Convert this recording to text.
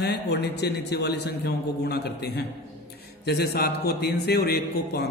हैं और नीचे नीचे वाली संख्याओं को गुणा करते हैं, जैसे 7 को 3 से और 1 को 5।